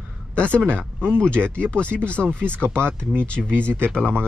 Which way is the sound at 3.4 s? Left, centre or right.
Right.